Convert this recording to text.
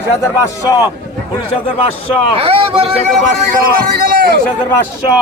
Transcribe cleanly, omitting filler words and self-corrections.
19,500, 19,500, 19,500, 19,500।